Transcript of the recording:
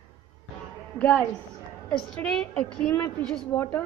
Guys, yesterday I cleaned my fish's water.